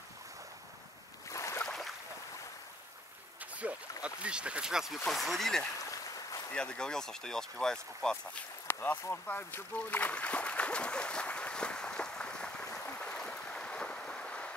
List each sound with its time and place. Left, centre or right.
1.3 s boat: left
3.5 s speech: centre
8.6 s boat: left